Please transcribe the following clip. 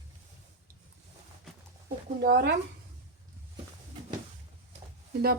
Окуляри для